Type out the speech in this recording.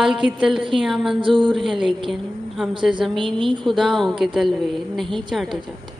की तल्खियाँ मंजूर हैं लेकिन हमसे ज़मीनी खुदाओं के तलवे नहीं चाटे जाते।